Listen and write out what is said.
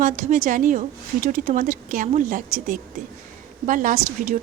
মাধ্যমে জানিও ভিডিওটি তোমাদের কেমন লাগছে দেখতে, বা লাস্ট ভিডিও।